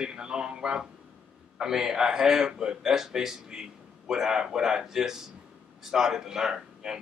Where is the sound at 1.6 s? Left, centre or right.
Centre.